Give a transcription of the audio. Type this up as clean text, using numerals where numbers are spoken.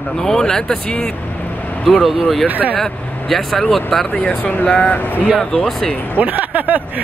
No, la neta sí, duro, duro. Y ahorita ya es algo tarde, ya son las 1:12. Una.